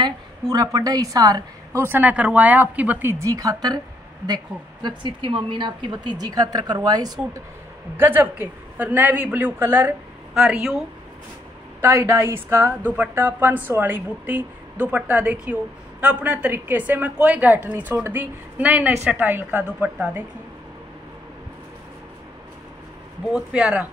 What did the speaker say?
पूरा पढ़ा हिसार, उसने करवाया आपकी भतीजी खातर। देखो, रक्षित की मम्मी ने आपकी भतीजी खातर करवाए सूट गजब के, और navy blue colour और you tie dye इसका दुपट्टा, 500 वाली बूटी दुपट्टा देखियो, अपने तरीके से मैं कोई घाट नहीं छोड़ दी, नए नए स्टाइल का दुपट्टा देखिए, बहुत प्यारा।